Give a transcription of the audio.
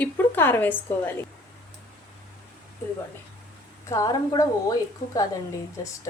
ఇప్పుడు కారం వేసుకోవాలి. ఇదిగోండి, కారం కూడా ఎక్కువ కాదండి, జస్ట్.